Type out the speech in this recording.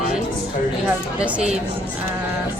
We have the same